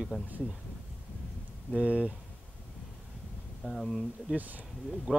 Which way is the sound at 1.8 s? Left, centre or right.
Right.